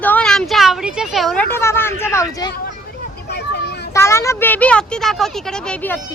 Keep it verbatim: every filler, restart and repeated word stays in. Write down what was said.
दोन आमच्या आवडीचे फेवरेट आहे बाबा आमच्या भाऊचे. त्याला ना बेबी हत्ती दाखव तिकडे, बेबी हत्ती.